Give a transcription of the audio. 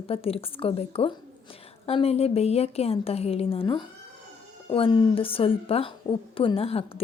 ತಿರುಗಿಸ್ಕೋಬೇಕು. ಆಮೇಲೆ ಬೇಯೋಕ್ಕೆ ಅಂತ ಹೇಳಿ ನಾನು ಒಂದು ಸ್ವಲ್ಪ ಉಪ್ಪನ್ನು ಹಾಕಿದೆ.